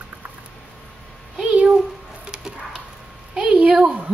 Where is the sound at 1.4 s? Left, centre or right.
Centre.